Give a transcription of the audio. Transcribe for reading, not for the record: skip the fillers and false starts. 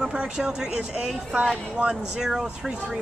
Park Shelter is A51033.